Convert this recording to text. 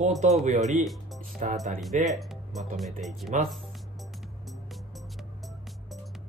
後頭部より下あたりでまとめていきます。